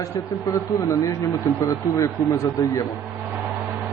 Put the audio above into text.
Температури, на нижньому температуру, яку ми задаємо.